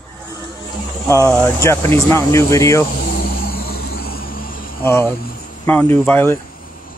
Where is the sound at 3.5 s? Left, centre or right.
Left.